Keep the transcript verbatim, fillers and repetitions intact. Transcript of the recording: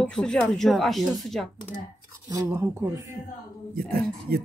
Çok sıcak, çok aşırı ya. Sıcak. Allah'ım korusun. Yeter. Yeter.